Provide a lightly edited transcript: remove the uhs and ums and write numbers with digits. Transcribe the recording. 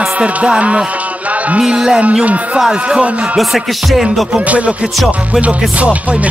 Master Danno, Millennium Falcon. Lo sai che scendo con quello che c'ho, quello che so, poi mi